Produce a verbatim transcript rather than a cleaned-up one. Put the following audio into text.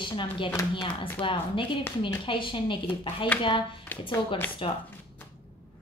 I'm getting here as well. Negative communication, negative behavior. It's all got to stop.